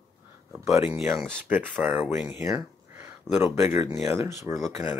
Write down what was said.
A budding young Spitfire wing here, a little bigger than the others. We're looking at